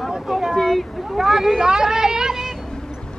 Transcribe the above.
Komt-ie. Karin!